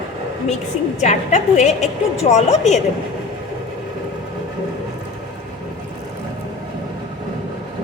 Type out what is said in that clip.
Mixing জারটা ধুয়ে একটু জলও দিয়ে দেব।